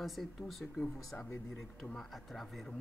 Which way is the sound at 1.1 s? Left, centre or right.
Left.